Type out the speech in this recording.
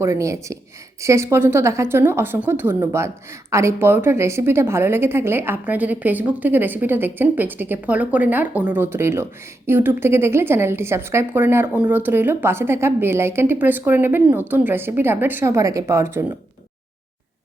করে নিয়েছি। শেষ পর্যন্ত দেখার জন্য অসংখ্য ধন্যবাদ। আর এই পরোটার রেসিপিটা ভালো লেগে থাকলে আপনারা যদি ফেসবুক থেকে রেসিপিটা দেখছেন, পেজটিকে ফলো করে নেওয়ার অনুরোধ রইল। ইউটিউব থেকে দেখলে চ্যানেলটি সাবস্ক্রাইব করে নেওয়ার অনুরোধ রইল। পাশে থাকা বেল আইকনটি প্রেস করে নেবেন নতুন রেসিপির আপডেট সবার আগে পাওয়ার জন্য।